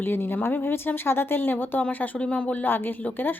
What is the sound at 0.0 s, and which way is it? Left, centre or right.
A woman's voice, left.